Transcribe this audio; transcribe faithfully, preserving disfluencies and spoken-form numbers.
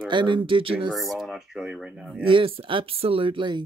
And Are, are doing very Indigenous. well in Australia right now. Yeah. Yes, absolutely.